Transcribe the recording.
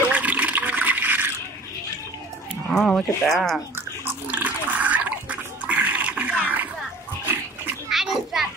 Oh, look at that.